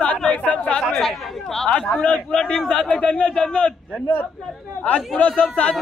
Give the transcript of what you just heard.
साथ में, सब साथ में, आज पूरा पूरा टीम साथ में। जन्नत जन्नत जन्नत, आज पूरा सब साथ।